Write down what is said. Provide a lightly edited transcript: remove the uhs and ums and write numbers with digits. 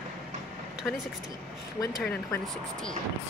2016. Winter in 2016.